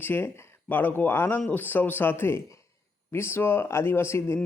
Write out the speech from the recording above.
છે. બાળકો આનંદ ઉત્સવ સાથે વિશ્વ આદિવાસી દિન.